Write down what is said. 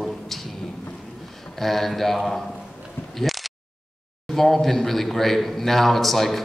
14. And yeah, they've all been really great. Now it's like